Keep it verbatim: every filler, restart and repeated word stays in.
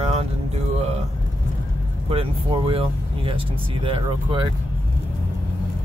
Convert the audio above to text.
Around and do uh, put it in four wheel. You guys can see that real quick.